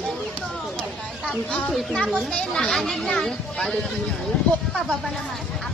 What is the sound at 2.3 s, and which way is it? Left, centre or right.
Speech, centre.